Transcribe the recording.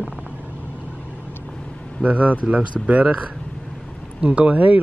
Daar gaat hij langs de berg. Dan komen hele